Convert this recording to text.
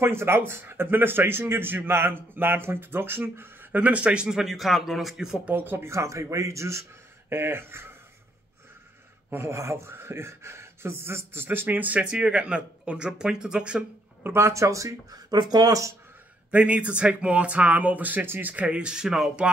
Pointed out, administration gives you nine point deduction. Administration's when you can't run your football club, you can't pay wages. Oh, wow. So does this mean City are getting a 100-point deduction? What about Chelsea? But of course, they need to take more time over City's case, you know, blah.